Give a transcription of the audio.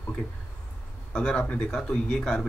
Okay, अगर आपने देखा तो ये कार्बन।